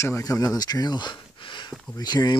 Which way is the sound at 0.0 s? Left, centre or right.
Left.